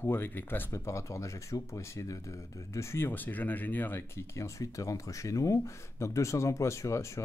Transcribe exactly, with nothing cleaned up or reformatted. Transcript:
Avec les classes préparatoires d'Ajaccio pour essayer de, de, de, de suivre ces jeunes ingénieurs et qui, qui ensuite rentrent chez nous. Donc deux cents emplois sur, sur